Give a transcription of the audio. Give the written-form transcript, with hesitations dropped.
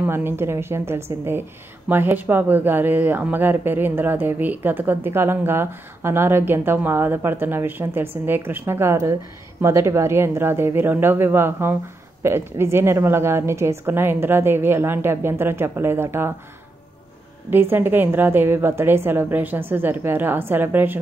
మరణించిన విషయం తెలిసిందే. మహేష్ బాబు గారి అమ్మగారి పేరు ఇందిరాదేవి. గత కొద్ది కాలంగా అనారోగ్యంతో బాధపడుతున్న విషయం తెలిసిందే. కృష్ణ గారు మొదటి భార్య ఇందిరాదేవి. రెండవ వివాహం విజయ నిర్మల గారిని చేసుకున్న ఇందిరాదేవి ఎలాంటి అభ్యంతరం చెప్పలేదట. రీసెంట్గా ఇందిరాదేవి బర్త్డే సెలబ్రేషన్స్ జరిపారు. ఆ సెలబ్రేషన్.